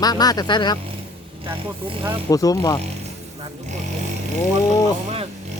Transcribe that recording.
มาจากไสนะครับ จากโกสุมครับ โกสุมบ่ บ้านอยู่โกสุม โอ้ เอามา